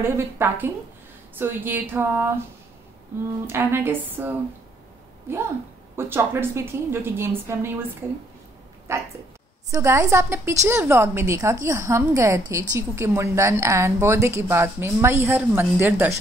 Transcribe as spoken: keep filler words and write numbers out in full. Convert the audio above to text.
With packing. सो ये था and I guess या कुछ चॉकलेट्स भी थी जो कि गेम्स पे हमने यूज़ करी। That's it. So guys, आपने पिछले व्लॉग में देखा कि हम गए थे चीकू के मुंडन एंड बर्थडे के बाद में मैहर मंदिर दर्शन।